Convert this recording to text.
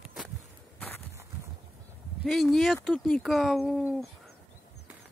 И нет тут никого.